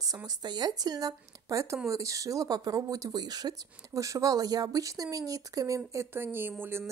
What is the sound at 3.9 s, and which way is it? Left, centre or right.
A woman's voice, right.